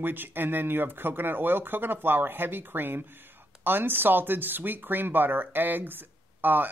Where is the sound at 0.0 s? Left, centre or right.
Right.